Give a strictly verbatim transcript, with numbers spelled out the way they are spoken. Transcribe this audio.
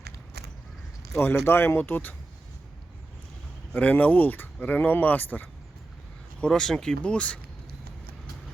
Оглядаємо тут Renault, Renault Master. Хорошенький бус.